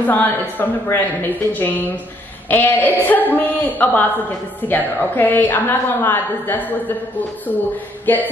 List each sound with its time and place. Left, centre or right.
0.0 s a woman's voice: left
8.1 s a woman's voice: left